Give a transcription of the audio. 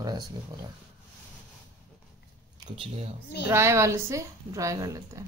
रहा है, स्लिप हो रहा है, कुछ ले आओ। ड्राई वाले से ड्राई कर लेते हैं।